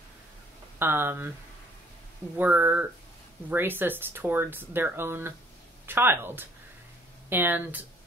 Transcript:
were racist towards their own child. And